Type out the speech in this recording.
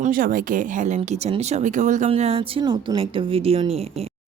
সবাইকে হেলেন কিচেনে সবাইকে welcome জানাচ্ছি নতুন একটা ভিডিও নিয়ে।